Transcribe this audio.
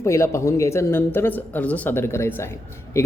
पहिला पाहून घ्यायचा, नंतरच अर्ज सादर करायचा आहे.